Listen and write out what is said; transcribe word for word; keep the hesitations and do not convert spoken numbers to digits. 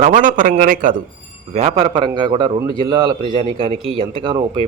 రవాణా పరంగానే కాదు, వ్యాపార పరంగా కూడా రెండు జిల్లాల ప్రజానీకానికి ఎంతగానో ఉపయోగ.